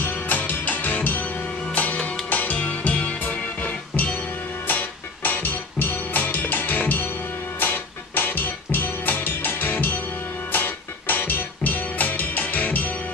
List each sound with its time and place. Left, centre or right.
0.0 s music: left